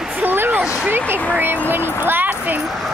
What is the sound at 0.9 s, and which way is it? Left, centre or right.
Speech, right.